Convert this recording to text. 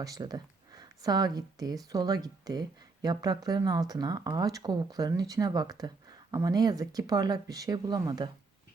Başladı. Sağa gitti, sola gitti, yaprakların altına, ağaç kovuklarının içine baktı. Ama ne yazık ki parlak bir şey bulamadı.